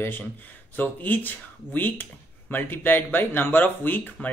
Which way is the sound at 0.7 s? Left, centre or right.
Left.